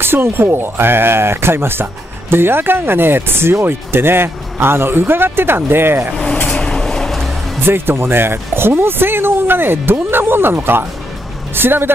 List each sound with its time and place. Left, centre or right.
0.0 s speech: right
6.1 s a sound: centre
7.6 s speech: right